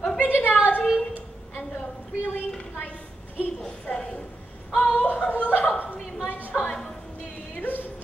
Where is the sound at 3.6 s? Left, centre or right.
Left.